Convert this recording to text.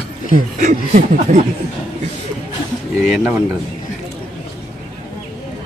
இது என்ன பண்ணுறது?